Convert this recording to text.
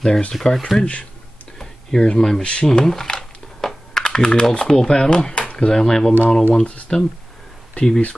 There's the cartridge. Here's my machine. Here's the old school paddle, because I only have a Model 1 system. TV.